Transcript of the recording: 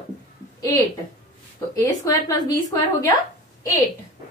8। तो a square plus b square हो गया 8।